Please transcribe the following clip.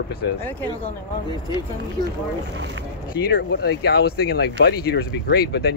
Purposes. I got candles all night long. They've taken heaters away from me. Heater, what, like I was thinking, like buddy heaters would be great, but then.